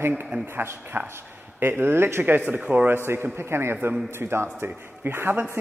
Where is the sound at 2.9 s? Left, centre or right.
Right.